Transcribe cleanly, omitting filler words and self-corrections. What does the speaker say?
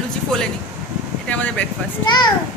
লুচি ফোলেনি, এটা আমাদের ব্রেকফাস্ট।